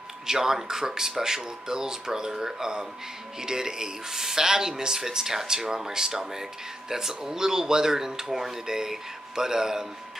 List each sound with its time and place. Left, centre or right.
0.3 s speech: centre